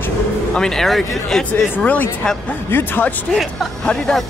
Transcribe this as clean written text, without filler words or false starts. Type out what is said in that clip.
I mean, Eric, it's really you touched it? How did that?